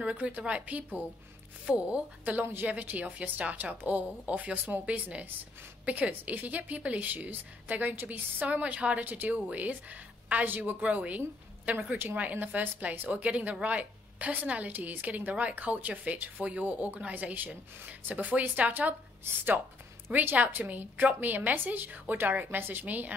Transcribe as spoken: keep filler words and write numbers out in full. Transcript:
Recruit the right people for the longevity of your startup or of your small business. Because if you get people issues, they're going to be so much harder to deal with as you were growing than recruiting right in the first place, or getting the right personalities, getting the right culture fit for your organization. So before you start up, stop. Reach out to me, drop me a message or direct message me.